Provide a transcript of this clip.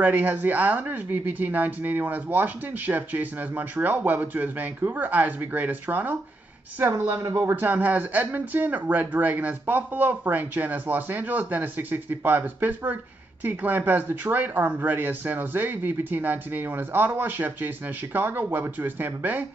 Ready has the Islanders, VPT 1981 has Washington, Chef Jason has Montreal, Webo2 has Vancouver, Eyes Be Great has Toronto, 7-Eleven of Overtime has Edmonton, Red Dragon has Buffalo, Frank Jen has Los Angeles, Dennis 665 has Pittsburgh, T-Clamp has Detroit, Armed Ready has San Jose, VPT 1981 has Ottawa, Chef Jason has Chicago, Webo2 has Tampa Bay,